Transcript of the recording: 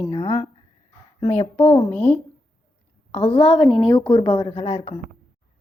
நம்ம எப்போவுமே அல்லாஹ்வை நினைவு கூர்பவர்களாக இருக்கணும்.